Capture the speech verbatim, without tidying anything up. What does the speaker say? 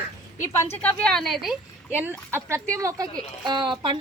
ఈ పంచగవ్య అనేది ఎన్ ప్రతి మొక్కకి ఆ, పండ్ల.